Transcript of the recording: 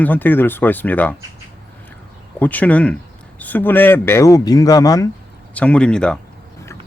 선택이 될 수가 있습니다. 고추는 수분에 매우 민감한 작물입니다.